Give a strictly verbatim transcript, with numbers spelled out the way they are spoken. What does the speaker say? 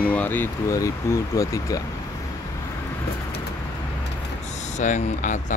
Januari dua ribu dua puluh tiga. Seng atap.